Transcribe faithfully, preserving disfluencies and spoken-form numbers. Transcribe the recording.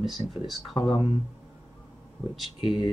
Missing for this column, which is